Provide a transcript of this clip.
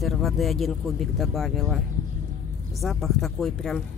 Воды один кубик добавила. Запах такой прям.